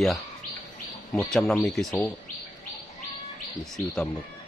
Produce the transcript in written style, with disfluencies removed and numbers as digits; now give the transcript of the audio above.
150 cây số. Mình sưu tầm được.